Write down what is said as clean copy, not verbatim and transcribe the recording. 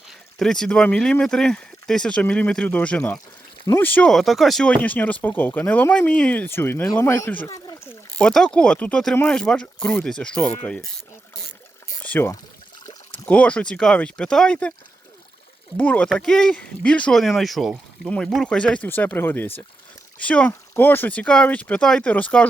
32 мм, 1000 мм довжина. Ну все, отака сьогоднішня розпаковка. Не ламай мені цю, не ламай ключ. Отако, тут тримаєш, бач, крутиться, щолкає. Все. Кого що цікавить, питайте. Бур отакий, більшого не знайшов. Думаю, бур в хазяйстві все пригодиться. Все, кого що цікавить, питайте, розкажу.